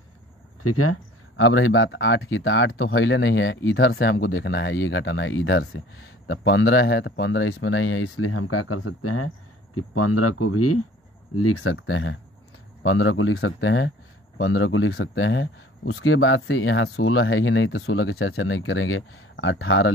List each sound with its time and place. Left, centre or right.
0.6 s speech: left